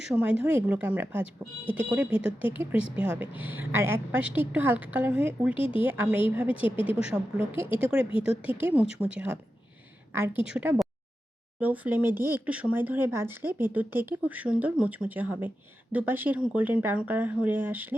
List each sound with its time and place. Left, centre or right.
0.0 s speech: centre
5.5 s speech: centre
5.8 s speech: centre
6.7 s speech: centre
7.1 s speech: centre